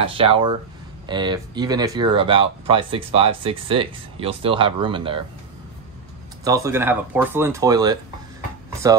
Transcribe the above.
Shower, even if you're about probably 6'5", 6'6", you'll still have room in there. It's also gonna have a porcelain toilet. So.